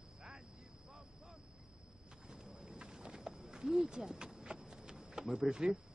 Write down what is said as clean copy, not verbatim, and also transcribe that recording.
Митя! Мы пришли?